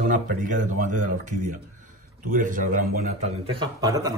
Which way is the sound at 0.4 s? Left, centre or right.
Right.